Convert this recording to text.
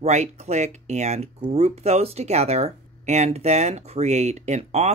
Right click and group those together, and then create an